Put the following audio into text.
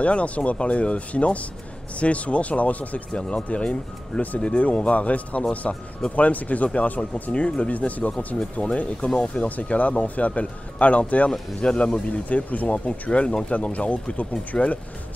Hein, si on doit parler finance, c'est souvent sur la ressource externe, l'intérim, le CDD, où on va restreindre ça. Le problème, c'est que les opérations, elles continuent, le business, il doit continuer de tourner. Et comment on fait dans ces cas-là? On fait appel à l'interne via de la mobilité, plus ou moins ponctuelle, dans le cas d'Andjaro, plutôt ponctuelle.